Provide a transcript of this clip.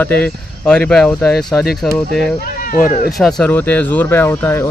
आते हैं, आरिफ भैया होता है, सादिक सर होते हैं और इरशाद सर होते हैं, ज़ोर भैया होता है।